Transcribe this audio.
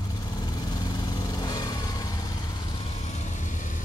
(no speech)